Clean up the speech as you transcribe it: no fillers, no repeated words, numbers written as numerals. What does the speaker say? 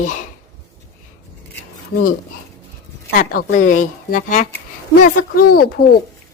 นี่ ตัดออกเลยนะคะ เมื่อสักครู่ผูก